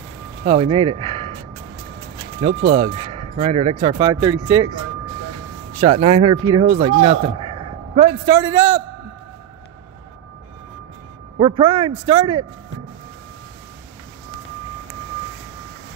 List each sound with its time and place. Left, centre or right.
0.4 s speech: centre
2.4 s speech: centre
5.8 s a man's voice: centre
11.3 s speech: centre